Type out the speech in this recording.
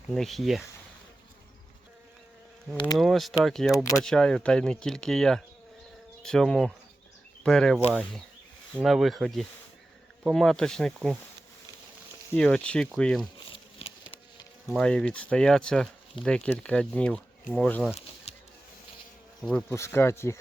В них є. Ну, ось так я вбачаю, та й не тільки я в цьому переваги. На виході по маточнику і очікуємо. Має відстоятися декілька днів, можна випускати їх.